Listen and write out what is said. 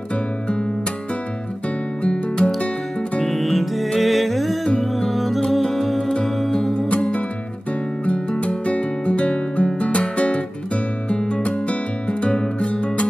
(no speech)